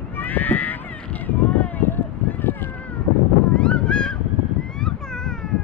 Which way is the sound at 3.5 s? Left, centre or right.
Left.